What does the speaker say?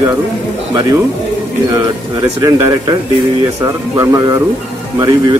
గారు మరియు resident director డివిఎస్ఆర్ Varma గారు మరియు వివిధ.